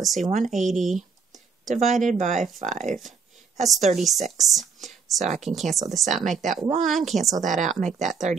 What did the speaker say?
Let's see, 180 divided by 5. That's 36. So I can cancel this out, make that 1, cancel that out, make that 30.